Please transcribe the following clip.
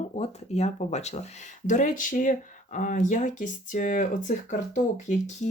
От я побачила. До речі, якість оцих карток, які